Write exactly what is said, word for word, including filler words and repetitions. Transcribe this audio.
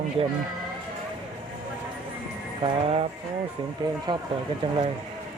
งเย็น ครับโอ้เสียงเพลงชอบเปิดกันจังเลย